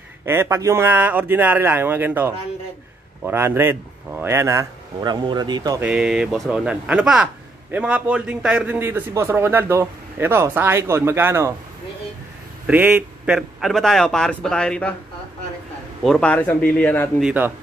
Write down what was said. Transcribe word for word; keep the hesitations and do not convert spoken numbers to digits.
Eh, pag yung mga ordinary lang, yung mga ganito. four hundred. four hundred. O, ayan ha. Murang-mura dito kay Boss Ronald. Ano pa? May mga folding tire din dito si Boss Ronald, oh. Ito, sa Icon, magkano? three eight. three eight per, ano ba tayo? Pares ba tayo rito? Pares tayo. Puro pares ang bilihan natin dito.